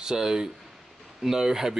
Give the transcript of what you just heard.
So no heavy